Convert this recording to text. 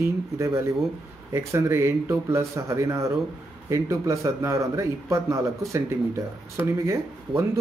ಇದೆ value. X ಅಂದರೆ 8 plus 16, 8 plus 16 ಅಂದರೆ 24 ಸೆಂಟಿಮೀಟರ್. ಸೊ ನಿಮಗೆ ಒಂದು.